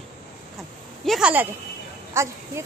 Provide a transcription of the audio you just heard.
खा ले, ये खा ले, आजा आजा ये।